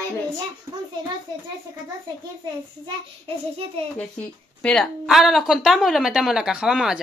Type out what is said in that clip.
9, 10, 11, 12, 13, 14, 15, 16, 17. Espera, ahora los contamos y los metemos en la caja. Vamos allá.